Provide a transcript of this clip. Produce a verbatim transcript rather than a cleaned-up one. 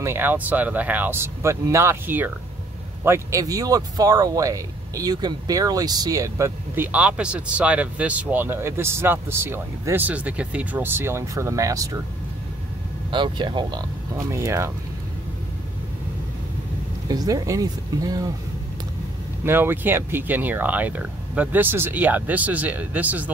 On the outside of the house, but not here. Like, if you look far away, you can barely see it, but the opposite side of this wall, no, this is not the ceiling. This is the cathedral ceiling for the master. Okay, hold on. Let me, um... is there anything? No. No, we can't peek in here either. But this is, yeah, this is, this is the